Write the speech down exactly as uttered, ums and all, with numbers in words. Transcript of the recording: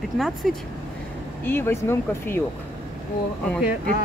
пятнадцать и возьмем кофеек. О, Вот,